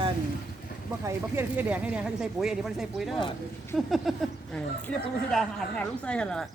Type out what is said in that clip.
นบ่ไข่บ่เพี้ยนที่แดงนี่เนี่ยเขาจะใส่ปุ๋ยอันนี้บ่ได้ใส่ปุ๋ยเด้อ เออ นี่ปุ๋ยสิดาหาลูกใส่หั่นล่ะ